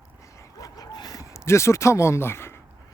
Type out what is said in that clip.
Cesur tam ondan.